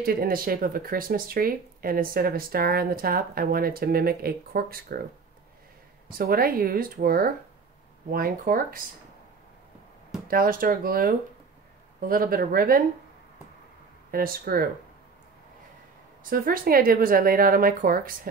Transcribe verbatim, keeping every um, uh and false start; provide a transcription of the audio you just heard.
It in the shape of a Christmas tree, and instead of a star on the top, I wanted to mimic a corkscrew. So what I used were wine corks, dollar store glue, a little bit of ribbon, and a screw. So the first thing I did was I laid out on my corks.